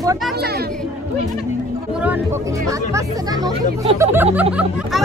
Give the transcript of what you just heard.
পুরান ফকির ভাত পাচ্ছে না, নতুন।